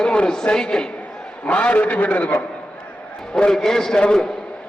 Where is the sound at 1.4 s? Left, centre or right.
Left.